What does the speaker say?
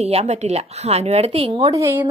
ചെയ്യാൻ പറ്റില്ല. അനുവേടത്തി ഇങ്ങോട്ട് ചെയ്യുന്നു.